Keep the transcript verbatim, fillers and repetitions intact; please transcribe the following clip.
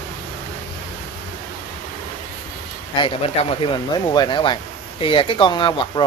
Đây là bên trong mà khi mình mới mua về nè các bạn. Thì cái con quạt Pro.